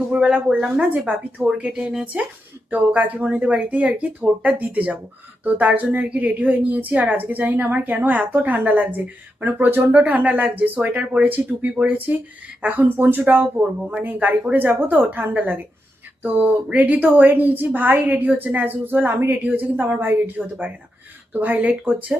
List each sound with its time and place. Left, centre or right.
0.1 s speech: right
2.6 s a woman's voice: right